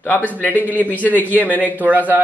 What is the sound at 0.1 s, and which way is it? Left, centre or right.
Speech, left.